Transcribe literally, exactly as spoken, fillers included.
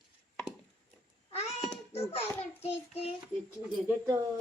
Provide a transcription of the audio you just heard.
आई, तू काय करते ते? ते देतो.